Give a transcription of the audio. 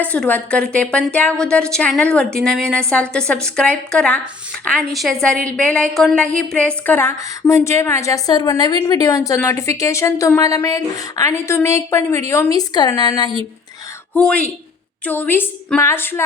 सुरुवात करते, पण त्या अगोदर चॅनलवरती नवीन असाल तर सबस्क्राईब करा आणि शेजारील बेल आयकॉनलाही प्रेस करा, म्हणजे माझ्या सर्व नवीन व्हिडिओंचं नोटिफिकेशन तुम्हाला मिळेल आणि तुम्ही एक पण व्हिडिओ मिस करणार नाही. होळी 24 मार्चला.